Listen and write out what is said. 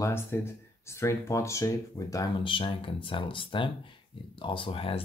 Blasted straight pot shape with diamond shank and saddle stem. It also has